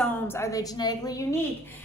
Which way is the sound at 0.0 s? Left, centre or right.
Centre.